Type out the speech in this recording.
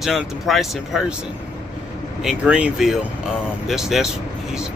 Jonathan Pryce in person in Greenville. He's.